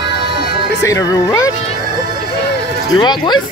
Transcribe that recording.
This ain't a real ride. You right, boys?